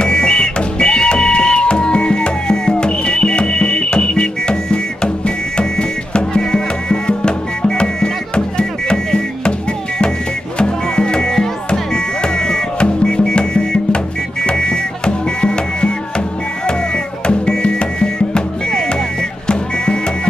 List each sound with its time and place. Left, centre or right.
0.0 s music: centre
10.6 s music: left
17.3 s music: left